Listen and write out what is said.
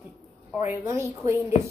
Alright, let me clean this.